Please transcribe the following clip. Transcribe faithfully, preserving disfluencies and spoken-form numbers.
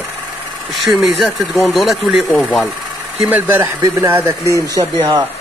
الشميزات تتغوندولا تولي ovale، كيما البارح حبيبنا هذاك اللي مشى بها.